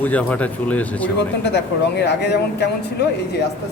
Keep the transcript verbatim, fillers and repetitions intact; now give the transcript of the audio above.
পূজা ভাটা চলে এসেছে। পরিবর্তনটা দেখো রঙের, আগে যেমন কেমন ছিল, এই যে আস্তে।